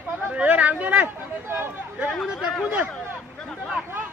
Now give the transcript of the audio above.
अरे रामदे नाही, टेकू दे, टेकू दे.